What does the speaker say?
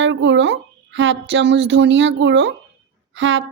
গুঁড়ো, হাফ চামচ ধনিয়া গুঁড়ো, হাফ।